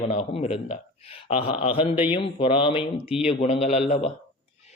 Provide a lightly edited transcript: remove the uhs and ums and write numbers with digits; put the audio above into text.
இருந்தான். ஆக அகந்தையும் பொறாமையும் தீய குணங்கள் அல்லவா?